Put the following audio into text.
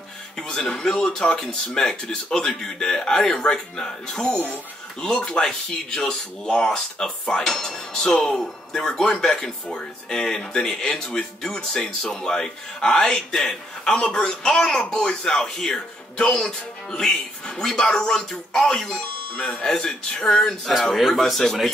He was in the middle of talking smack to this other dude that I didn't recognize, who looked like he just lost a fight. So they were going back and forth, and then it ends with dude saying something like, "Alright then, I'ma bring all my boys out here. Don't leave. We about to run through all you man." As it turns out, That's what everybody say when they